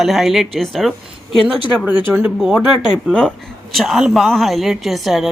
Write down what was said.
Highlight చేస్తాడు. కింద వచ్చేటప్పటికి చూడండి, బోర్డర్ టైప్లో చాలా బాగా హైలైట్ చేశాడు.